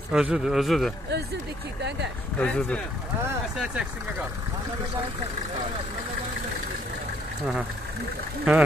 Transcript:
Özüdür, özüdür. Özüdür ki, qaqaş. Özüdür. Məsələ çəksin qaqa. Aha.